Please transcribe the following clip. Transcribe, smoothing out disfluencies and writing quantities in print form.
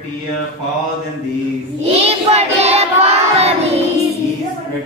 Prettier far than these. Is prettier far than these. Is.